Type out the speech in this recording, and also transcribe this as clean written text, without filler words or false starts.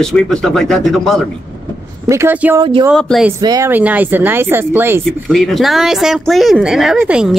Sweep and stuff like that, they don't bother me. Because your place very nice, the nicest place. Keep it clean and stuff like that. Nice And clean and everything.